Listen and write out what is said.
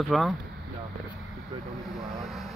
Het wel? Ja, ik weet ook niet waar.